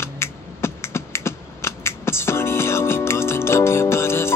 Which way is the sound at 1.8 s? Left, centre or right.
Left.